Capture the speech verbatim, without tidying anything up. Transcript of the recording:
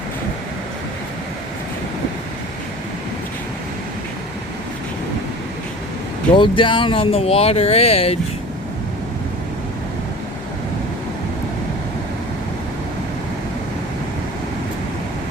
Go down on the water edge.